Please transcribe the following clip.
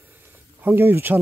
환경이 좋지 않아.